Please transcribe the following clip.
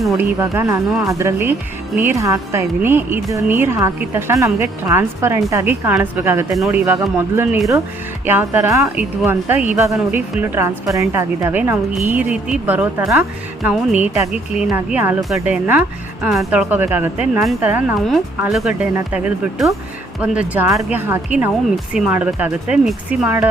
ನೋಡಿ, ಇವಾಗ ನಾನು ಅದರಲ್ಲಿ ನೀರು ಹಾಕ್ತಾಯಿದ್ದೀನಿ. ಇದು ನೀರು ಹಾಕಿದ ತಕ್ಷಣ ನಮಗೆ ಟ್ರಾನ್ಸ್ಪರೆಂಟಾಗಿ ಕಾಣಿಸ್ಬೇಕಾಗುತ್ತೆ. ನೋಡಿ, ಇವಾಗ ಮೊದಲು ನೀರು ಯಾವ ಥರ ಇದ್ವು ಅಂತ ಇವಾಗ ನೋಡಿ, ಫುಲ್ಲು ಟ್ರಾನ್ಸ್ಪರೆಂಟ್ ಆಗಿದ್ದಾವೆ. ನಾವು ಈ ರೀತಿ ಬರೋ ಥರ ನಾವು ನೀಟಾಗಿ ಕ್ಲೀನಾಗಿ ಆಲೂಗಡ್ಡೆಯನ್ನು ತೊಳ್ಕೊಬೇಕಾಗುತ್ತೆ. ನಂತರ ನಾವು ಆಲೂಗಡ್ಡೆಯನ್ನು ತೆಗೆದುಬಿಟ್ಟು ಒಂದು ಜಾರ್ಗೆ ಹಾಕಿ ನಾವು ಮಿಕ್ಸಿ ಮಾಡಬೇಕಾಗುತ್ತೆ. ಮಿಕ್ಸಿ.